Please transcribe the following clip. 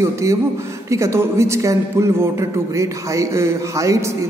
होती है वो, ठीक है। तो which can pull water to great heights.